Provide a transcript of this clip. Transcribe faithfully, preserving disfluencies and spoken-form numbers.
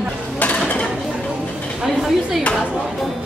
I mean, how you say your last name?